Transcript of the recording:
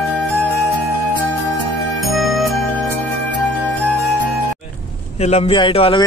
ये लंबी हाइट वालों को।